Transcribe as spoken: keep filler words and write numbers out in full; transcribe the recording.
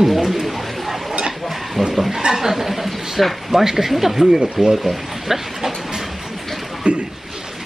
맛있다. 진짜 맛있게 생겼다. 혜민이가 좋아할 거야. 그래?